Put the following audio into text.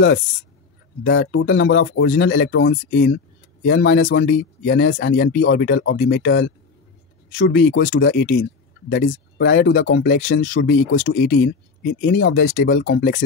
Plus the total number of original electrons in n minus 1d, ns and np orbital of the metal should be equals to the 18. That is, prior to the complexation should be equals to 18 in any of the stable complexes.